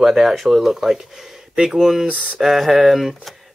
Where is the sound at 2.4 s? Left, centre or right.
Centre.